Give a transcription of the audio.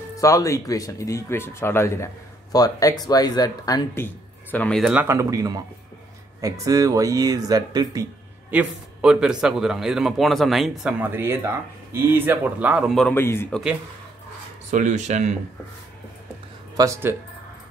Solve the equation. இது equation ஷார்ட்டாக எழுதிட்டேன். For x, y, z and t. So நம்ம இதெல்லாம் கண்டுபிடிக்கணுமா? X, Y, Z, D. If ஒரு பெருசாக கொடுக்குறாங்க. இது நம்ம போன some ninth some மாதிரியே தான், ஈஸியாக போட்டுடலாம். ரொம்ப ரொம்ப easy. Okay, solution first.